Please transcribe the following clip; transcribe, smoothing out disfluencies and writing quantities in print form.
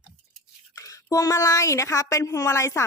พวงมาลัยนะคะ เป็นพวงมาลัย